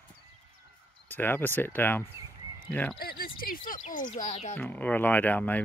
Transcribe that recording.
So have a sit down. Yeah. There's two footballs there, Dad. Or a lie down maybe.